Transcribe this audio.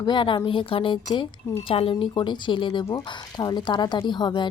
আর আমি এখানেতে চালনি করে চেলে দেবো, তাহলে তাড়াতাড়ি হবে।